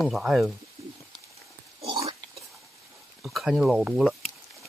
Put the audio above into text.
弄啥呀？都看见老多了。